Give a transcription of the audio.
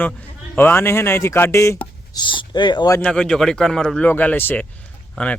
હવે આને હે ને અહીંથી કાઢી, એ અવાજ ના કરજો ઘડીક વાર, મારો બ્લોગ આલે છે. અને.